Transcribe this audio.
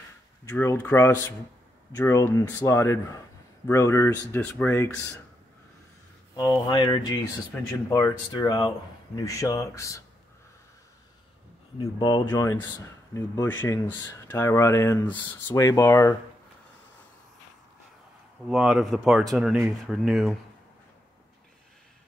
Drilled, cross drilled and slotted rotors, disc brakes, all high energy suspension parts throughout, new shocks, new ball joints, new bushings, tie rod ends, sway bar. A lot of the parts underneath were new.